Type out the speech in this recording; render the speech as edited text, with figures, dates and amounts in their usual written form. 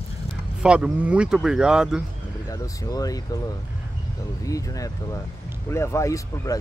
Fábio, muito obrigado. Obrigado ao senhor aí pelo vídeo, né? Por levar isso para o Brasil.